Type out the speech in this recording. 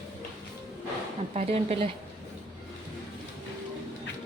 ไปเดินไปเลย